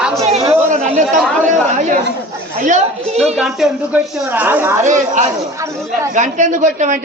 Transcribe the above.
నన్ను తప్పులేవురా? అయ్యో అయ్యో, నువ్వు గంట ఎందుకు వచ్చావురా? అరే ఆగు. గంట ఎందుకు వచ్చామంటే?